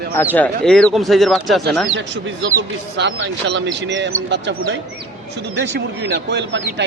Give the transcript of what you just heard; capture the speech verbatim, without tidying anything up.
আচ্ছা, এইরকম সাইজের বাচ্চা আছে না? একশো পিস, যত পিস চান ইনশাল্লাহ মেশিনে বাচ্চা ফুটাই। শুধু দেশি মুরগি না, কোয়েল পাখি।